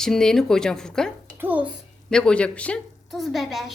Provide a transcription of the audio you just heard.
Şimdi neyini koyacağım Furkan? Tuz. Ne koyacakmışsın? Tuz biber.